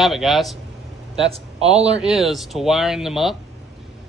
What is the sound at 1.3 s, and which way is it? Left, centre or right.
Speech, right.